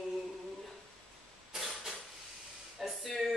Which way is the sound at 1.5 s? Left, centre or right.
Centre.